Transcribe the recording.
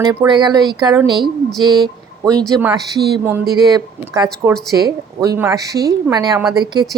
মনে পড়ে গেল এই কারণেই যে ওই যে মাসি মন্দিরে কাজ করছে, ওই মাসি মানে আমাদেরকে।